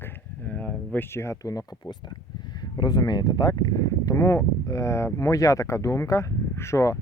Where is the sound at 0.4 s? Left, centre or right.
Centre.